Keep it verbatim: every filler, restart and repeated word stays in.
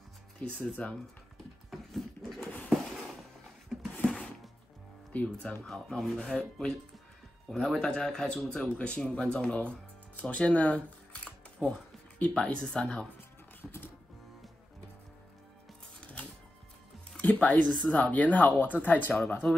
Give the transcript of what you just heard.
第四张，第五张。好，那我们来为我们来为大家开出这五个幸运观众喽。首先呢，哇，一百一十三号，一百一十四号连号，哇，这太巧了吧？会不会？